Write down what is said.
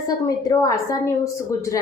દર્શક મિત્રો, આશા ન્યૂઝ ગુજરાત.